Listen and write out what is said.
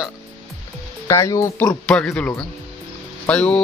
Kayu purba gitu loh, Kang. Kayu.